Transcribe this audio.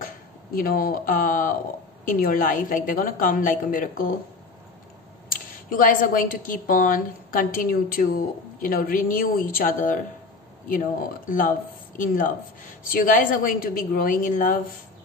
you know, in your life. Like they're going to come like a miracle. You guys are going to keep on, continue to, you know, renew each other, you know, love in love. So you guys are going to be growing in love.